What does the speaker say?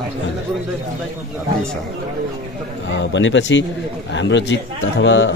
त्यही छ। भनेपछि हाम्रो जित अथवा।